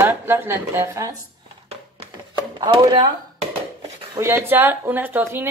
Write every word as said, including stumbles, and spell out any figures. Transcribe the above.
Las lentejas. Ahora voy a echar unas tocineta.